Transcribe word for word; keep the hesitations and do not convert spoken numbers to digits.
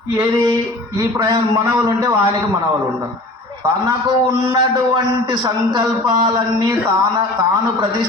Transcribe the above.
ఏది ఈ ప్రయాణం మనవలు ఉంటే వానికి మనవలు ఉండాలి. తనకు ఉన్నటువంటి సంకల్పాలన్నీ తాన తాను ప్రతి.